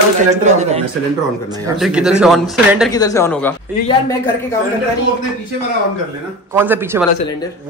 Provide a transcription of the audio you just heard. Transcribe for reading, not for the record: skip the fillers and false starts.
Cylinder on करना है, cylinder on करना है यार। सिलेंडर किधर से ऑन, सिलेंडर किधर से ऑन होगा ये यार? मैं घर के काम करता नहीं। अपने पीछे वाला ऑन कर लेना। कौन सा पीछे वाला सिलेंडर?